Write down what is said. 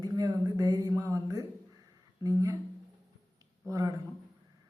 எதுவுமே வந்து தைரியமாக வந்து நீங்கள் போராடணும்.